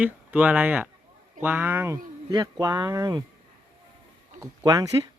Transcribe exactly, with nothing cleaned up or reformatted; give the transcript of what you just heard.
ตัวอะไรอ่ะ กวาง เรียกกวาง กวางสิ